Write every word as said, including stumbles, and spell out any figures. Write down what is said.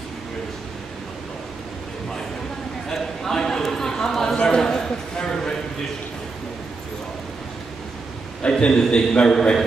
Where this is gonna end up going. In my opinion. That, I really think merit, merit recognition. I tend to think merit recognition.